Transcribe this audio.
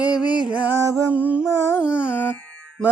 దేవి రావమ్మ.